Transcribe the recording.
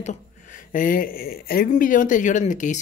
Hay un video anterior en el que hice